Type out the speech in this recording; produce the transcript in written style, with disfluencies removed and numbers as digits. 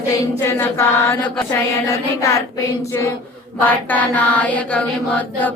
కానుక శయనుని కర్పించు భట్టనాయకుని ముద్దు.